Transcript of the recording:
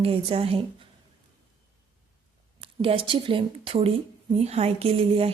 घ्यायचं आहे. गॅसची फ्लेम थोडी मी हाय केलेली आहे.